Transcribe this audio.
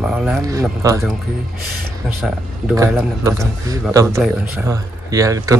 Mawlam na bynta jong phi, ngan sa duwai lem na bynta jong phi ba U Blei un sa. Ya,